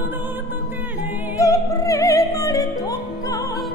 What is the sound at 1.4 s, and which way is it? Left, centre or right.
Music, centre.